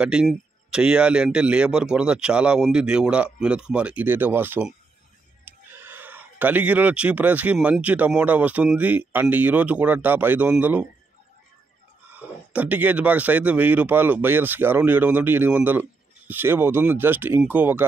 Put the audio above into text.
Cutting చేయాలి అంటే labour కొరత చాలా ఉంది దేవుడా. వినోద్ కుమార్, ఇదైతే వాస్తవం. కలిగిరిలో చీప్ ప్రైస్కి మంచి టమోటా వస్తుంది. అండ్ ఈరోజు కూడా top 500, 30 KG box అయితే 1000 రూపాయలు, బయర్స్కి అరౌండ్ 700 800 సేవ్ అవుతుంది. జస్ట్ ఇంకో ఒక.